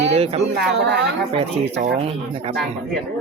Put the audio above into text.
นี่เด้อครับ รุ่นราวก็ได้นะครับ 842 นะครับ ต่างประเทศ